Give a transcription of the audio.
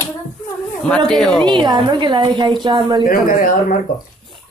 Mateo. Pero que le diga, no que la deje ahí clavando Pero un cargador, Marco.